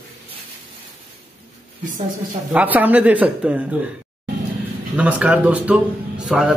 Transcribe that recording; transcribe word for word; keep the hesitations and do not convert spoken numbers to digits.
आप सामने देख सकते हैं। नमस्कार दोस्तों, स्वागत।